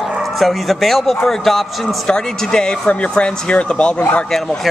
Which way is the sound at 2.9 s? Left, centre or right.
Left.